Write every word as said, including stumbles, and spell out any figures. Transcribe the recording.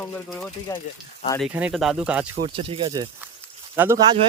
মঙ্গল করবো, ঠিক আছে। আর এখানে একটা দাদু কাজ করছে, ঠিক আছে। দাদু কাজ হয়ে।